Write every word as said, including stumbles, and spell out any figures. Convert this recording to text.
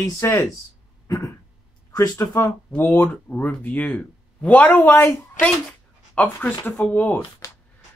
He says, Christopher Ward review. What do I think of Christopher Ward?